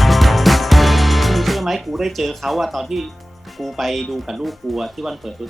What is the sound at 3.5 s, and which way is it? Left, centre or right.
Speech, centre.